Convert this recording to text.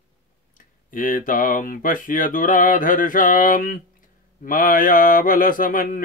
एतां पश्य दुराधर्षां मायाबलसमन्विताम्।